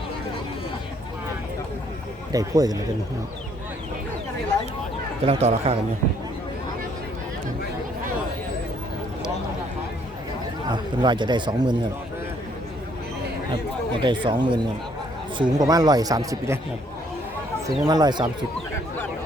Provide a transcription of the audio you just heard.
ได้คุ้ยกันเลยครับ กำลังต่อราคากันอยู่ อ่ะเป็นว่าจะได้20,000ครับ ครับอยากได้20,000ครับสูงประมาณ130อยู่เด้ครับ สูงประมาณ130